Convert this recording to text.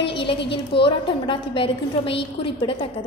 இலங்கையில் போராட்டம் நடத்தி வருகின்றமை குறிப்பிடத்தக்கது.